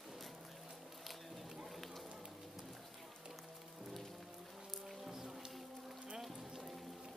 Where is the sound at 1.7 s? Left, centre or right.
Centre.